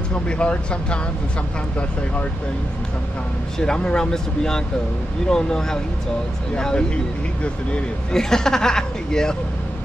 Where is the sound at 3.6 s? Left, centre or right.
Centre.